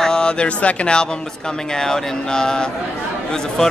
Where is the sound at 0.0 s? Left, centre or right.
Centre.